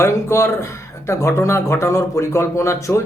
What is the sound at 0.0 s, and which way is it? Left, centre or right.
Speech, left.